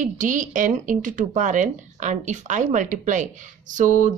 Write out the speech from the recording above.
Dn into 2 power n, and if I multiply, so